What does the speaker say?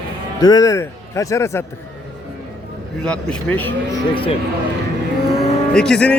Düveleri kaçara sattık? 165 80. İkisini.